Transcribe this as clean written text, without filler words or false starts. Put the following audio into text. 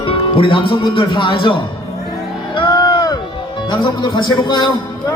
우리 남성분들 다 알죠? 남성분들 같이 해볼까요?